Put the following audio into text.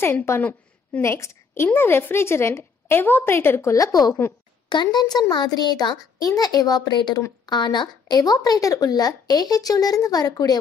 Send பண்ணும். Next இந்த refrigerant எவாப்ரேட்டருக்குள்ள போகும். கண்டென்சர் மாதிரியே தான் இந்த எவாப்ரேட்டரும். ஆனால் எவாப்ரேட்டர் உள்ள AHUலேருந்து வரக்கூடிய